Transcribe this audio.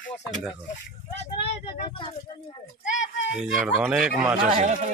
দেখো, এই জায়গাটাতে অনেক মাছ আছে।